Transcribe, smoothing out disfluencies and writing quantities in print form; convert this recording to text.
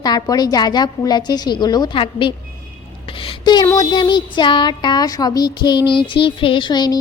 তারপরে যা যা ফুল আছে সেগুলোও থাকবে। তো এর মধ্যে আমি চা টা সবই খেয়ে নিয়েছি, ফ্রেশ হয়ে।